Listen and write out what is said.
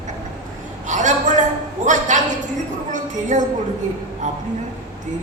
அதை போல் ஓ தாங்க திருக்குறள் தெரியாது போல் இருக்கு அப்படின்னு.